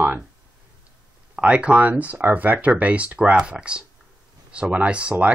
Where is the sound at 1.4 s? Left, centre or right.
Centre.